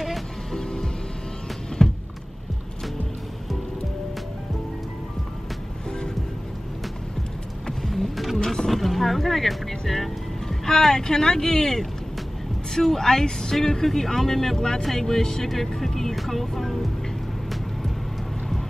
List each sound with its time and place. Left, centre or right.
0.0 s music: centre
1.8 s a sound: centre
5.9 s music: centre
7.6 s music: centre
10.6 s speech: centre